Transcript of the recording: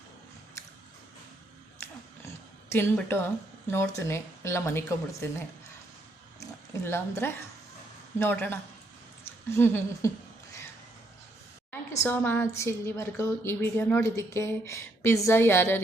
ತಿಂದ್ಬಿಟ್ಟು ನೋಡ್ತೀನಿ, ಇಲ್ಲ ಮನಿಕೊಂಬಿಡ್ತೀನಿ, ಇಲ್ಲಾಂದರೆ ನೋಡೋಣ. Thank you so much ಇಲ್ಲಿವರೆಗೂ ಈ ವಿಡಿಯೋ ನೋಡಿದ್ದಕ್ಕೆ. ಪಿಜ್ಜಾ ಯಾರ್ಯಾರು.